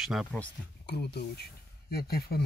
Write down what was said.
Просто. Круто очень. Я кайфанул.